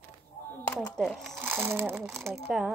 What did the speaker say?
Like this. And then it looks like that.